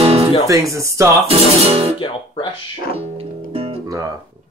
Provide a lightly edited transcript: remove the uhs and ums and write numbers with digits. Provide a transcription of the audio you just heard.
Do things and stuff. Get all fresh. Nah.